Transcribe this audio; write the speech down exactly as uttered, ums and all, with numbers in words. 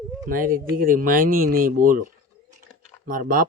મારી દીકરી માની નહીં, બોલો. મારા બાપ.